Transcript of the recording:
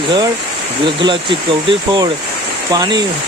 घड, गिरधुलाची कवटी फोड, पाणी.